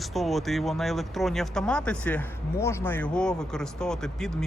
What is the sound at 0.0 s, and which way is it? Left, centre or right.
Speech, centre.